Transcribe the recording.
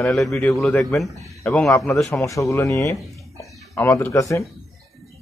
চ্যানেলের ভিডিওগুলো দেখবেন এবং আপনাদের সমস্যাগুলো নিয়ে আমাদের কাছে।